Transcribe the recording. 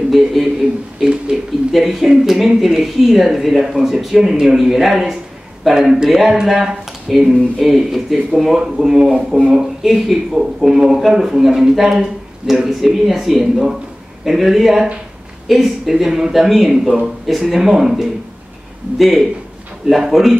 Inteligentemente elegida desde las concepciones neoliberales para emplearla como eje, como vocablo fundamental de lo que se viene haciendo, en realidad es el desmontamiento, es el desmonte de las políticas.